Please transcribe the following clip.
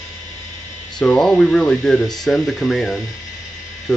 So all we really did is send the command to